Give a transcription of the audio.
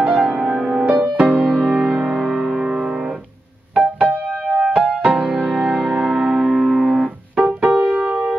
(no speech)